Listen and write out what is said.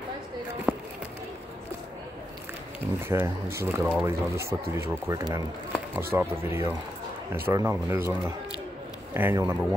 Okay, let's look at all these. I'll just flip through these real quick and then I'll stop the video and start another one. There's a annual number 1.